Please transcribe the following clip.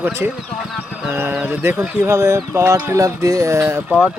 করছি। যে দেখুন কিভাবে পাওয়ার টিলার দিয়ে পাওয়ার।